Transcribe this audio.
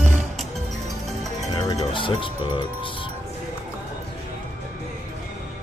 There we go, $6.